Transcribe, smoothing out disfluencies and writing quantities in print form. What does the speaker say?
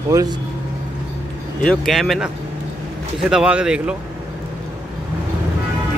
और ये जो कैम है ना, इसे दबा के देख लो।